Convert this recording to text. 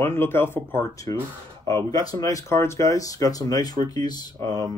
Look out for part two. We got some nice cards, guys. Got some nice rookies.